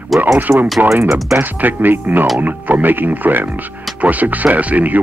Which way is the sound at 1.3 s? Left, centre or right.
Right.